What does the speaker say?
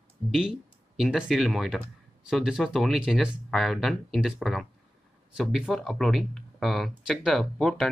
D in the serial monitor. So this was the only changes I have done in this program. So before uploading, check the port.